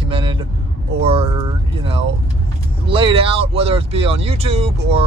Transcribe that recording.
Documented or, you know, laid out, whether it be on YouTube or